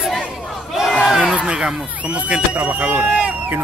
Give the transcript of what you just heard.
No nos negamos, somos gente trabajadora.